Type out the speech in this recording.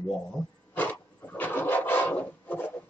Wall.